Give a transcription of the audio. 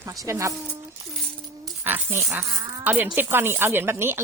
มาช่วยกันนับ อ่ะ นี่มา เอาเหรียญ10ก่อนนี่ เอาเหรียญแบบนี้